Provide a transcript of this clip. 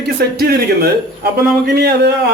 Set ചെയ്തിരിക്കുന്നത്. അപ്പൊ നമുക്കിനി അത്